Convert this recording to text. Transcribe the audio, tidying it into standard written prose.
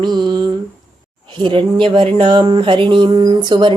हिरण्यवर्णां हरिणीं।